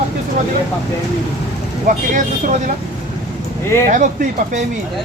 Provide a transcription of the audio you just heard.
वाक्य सुरुवातीला, वाक्य काय येतं सुरुवातीला? काय बघते पप्पे मी.